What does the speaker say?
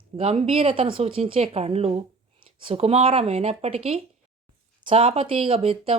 గంభీరతను సూచించే కండ్లు సుకుమారమైనప్పటికీ చాపతీగ బెత్తం.